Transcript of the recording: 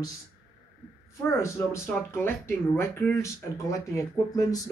First, I will start collecting records and collecting equipments.